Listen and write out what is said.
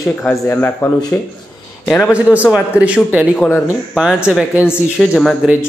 છે, ખાસ ધ્યાન રાખવાનું છે. એના પછી દોસ્તો, વાત કરીશું ટેલિકોલરની. પાંચ વેકેન્સી છે, જેમાં ગ્રેજ્યુએટ.